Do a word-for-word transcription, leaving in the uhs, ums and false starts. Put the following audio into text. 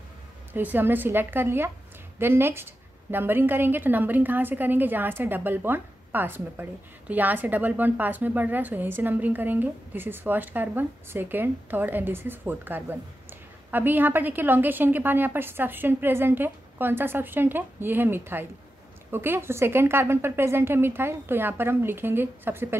तो इसे हमने सिलेक्ट कर लिया। Then next numbering करेंगे, तो नंबरिंग कहाँ से करेंगे, जहाँ से डबल बॉन्ड पास में पड़े। तो यहाँ से डबल बॉन्ड पास में पड़ रहा है, सो यहीं से नंबरिंग करेंगे। This is first carbon, second, third and this is fourth carbon. अभी यहाँ पर देखिए लॉन्गेस्ट चेन के बाद यहाँ पर सब्सटेंट प्रेजेंट है। कौन सा सब्सटेंट है, ये है methyl. Okay, so second carbon पर प्रेजेंट है मिथाइल, तो यहाँ पर हम लिखेंगे सबसे पहले।